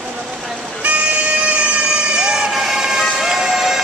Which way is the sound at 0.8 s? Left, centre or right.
Right.